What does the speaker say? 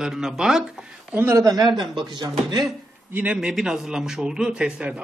Bak. Onlara da nereden bakacağım yine? Yine MEB'in hazırlamış olduğu testlerde.